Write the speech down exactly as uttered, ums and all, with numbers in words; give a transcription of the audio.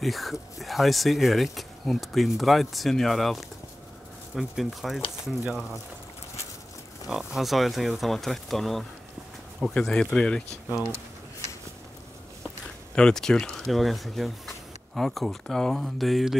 Ich heiße Erik und bin dreizehn Jahre alt. Und bin dreizehn Jahre alt. Ja, han sa helt enkelt att han var tretton år. Och att jag heter Erik. Ja, Det var lite kul. Det var ganska kul. Ja, coolt. Ja, det är ju.